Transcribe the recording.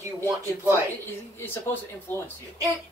You want to play. It's supposed to influence you.